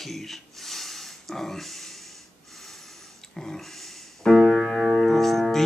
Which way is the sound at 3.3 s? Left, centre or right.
Centre.